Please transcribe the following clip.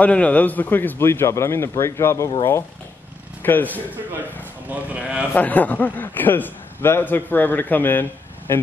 Oh, no, no, that was the quickest bleed job, but I mean the brake job overall. Because it took like a month and a half. Because that took forever to come in, and